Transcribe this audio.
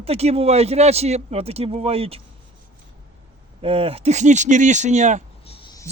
Такі бувають речі, отакі бувають технічні рішення.